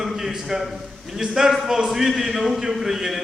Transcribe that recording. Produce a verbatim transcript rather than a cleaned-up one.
Франківська, Міністерства освіти і науки України.